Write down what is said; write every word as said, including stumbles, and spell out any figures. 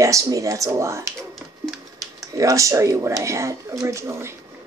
Ask me, that's a lot. Here, I'll show you what I had originally.